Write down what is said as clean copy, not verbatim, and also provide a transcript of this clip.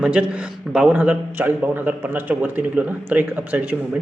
म्हणजेच 52,040, 52,050च्या वरती निघलो ना, तर एक अपसाईडची मुवमेंट.